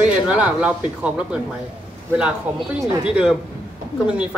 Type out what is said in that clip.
ยเห็นไหมล่ะเราปิดคอมแล้วเปิดใหม่ เวลาคอมมันก็ยังอยู่ที่เดิม ก็มันมีไฟ